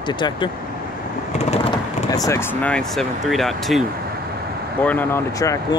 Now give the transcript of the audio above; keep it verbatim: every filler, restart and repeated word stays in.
Detector S X nine seven three point two. Born on to track one.